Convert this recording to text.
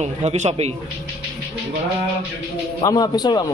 Habis Shopee. Kamu habis Shopee kamu?